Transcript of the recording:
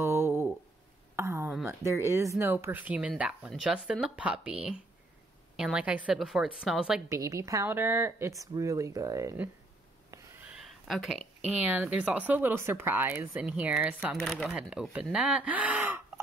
There is no perfume in that one, just in the puppy. And like I said before, it smells like baby powder. It's really good. Okay, and there's also a little surprise in here, so I'm gonna go ahead and open that.